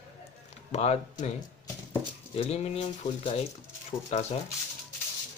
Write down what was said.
बाद में aluminium foil का एक छोटा सा।